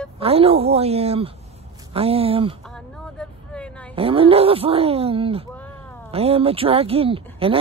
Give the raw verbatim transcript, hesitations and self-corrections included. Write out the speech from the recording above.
I know who I am. I am. Another friend. I, I am another friend. Wow. I am a dragon, and I.